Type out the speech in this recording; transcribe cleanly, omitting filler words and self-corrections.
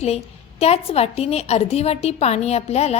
त्याच वाटीने अर्धी वाटी पाणी आपल्याला.